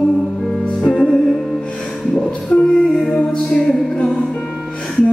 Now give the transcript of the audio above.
모두 이루어질까?